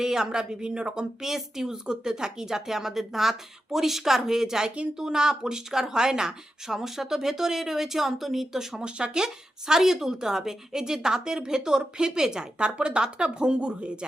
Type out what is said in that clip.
আমরা বিভিন্ন রকম পেস্ট ইউজ করতে থাকি যাতে আমাদের দাঁত পরিষ্কার হয়ে যায়, কিন্তু না, পরিষ্কার হয় না। সমস্যা তো ভেতরে রয়েছে, অন্তর্নিহিত সমস্যাকে সারিয়ে তুলতে হবে। এই যে দাঁতের ভেতর ফেঁপে যায়, তারপরে দাঁতটা ভঙ্গুর হয়ে যায়।